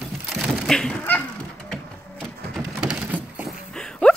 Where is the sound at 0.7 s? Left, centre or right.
Centre.